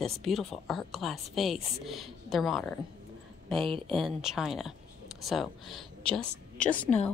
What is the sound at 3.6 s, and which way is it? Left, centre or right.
Speech, centre.